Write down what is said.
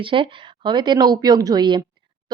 છે. હવે તેનો ઉપયોગ જોઈએ.